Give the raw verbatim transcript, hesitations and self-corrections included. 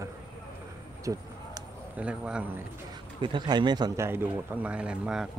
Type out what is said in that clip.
จุด จะเรียกว่าไงคือถ้าใครไม่สนใจดูต้นไม้อะไรมาก